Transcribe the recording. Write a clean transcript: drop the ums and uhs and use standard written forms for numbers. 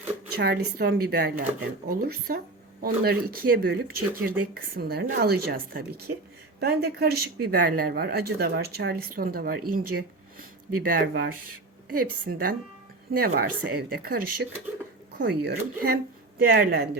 Charleston biberlerden olursa onları ikiye bölüp çekirdek kısımlarını alacağız tabii ki. Bende karışık biberler var. Acı da var, Charleston da var, ince biber var. Hepsinden ne varsa evde karışık koyuyorum. Hem değerlendiriyorum.